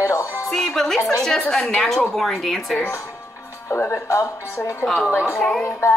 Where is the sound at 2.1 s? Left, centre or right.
Centre.